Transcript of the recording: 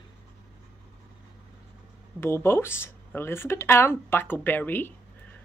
Bobos, Elizabeth Ann Buckleberry.